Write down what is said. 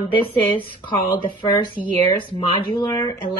This is called the First Years Modular